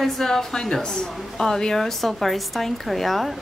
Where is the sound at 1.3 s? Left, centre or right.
Centre.